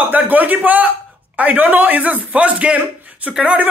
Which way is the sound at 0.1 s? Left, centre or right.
Right.